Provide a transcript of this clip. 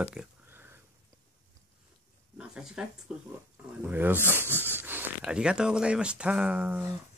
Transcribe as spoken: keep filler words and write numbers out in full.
っけ。また私が作る。ありがとうございました。